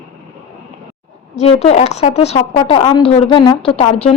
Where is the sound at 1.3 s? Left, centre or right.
Left.